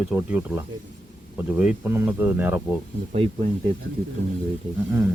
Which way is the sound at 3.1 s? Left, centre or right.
Right.